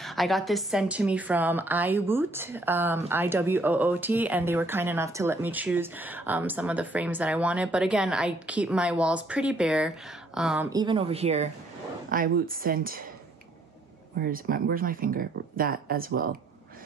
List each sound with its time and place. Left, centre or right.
0.0 s a woman's voice: centre; by 13.0 s right
14.2 s speech: right